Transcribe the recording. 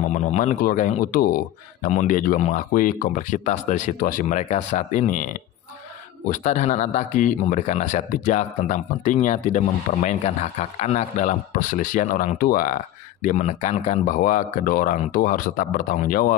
Momen-momen keluarga yang utuh. Namun dia juga mengakui kompleksitas dari situasi mereka saat ini. Ustadz Hanan Attaki memberikan nasihat bijak tentang pentingnya tidak mempermainkan hak-hak anak dalam perselisihan orang tua. Dia menekankan bahwa kedua orang tua harus tetap bertanggung jawab.